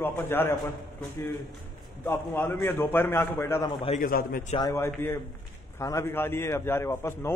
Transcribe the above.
वापस जा रहे हैं अपन, क्योंकि आपको मालूम ही है दोपहर में आके बैठा था मैं भाई के साथ में, चाय वाय पिए, खाना भी खा लिए, अब जा रहे वापस। 9।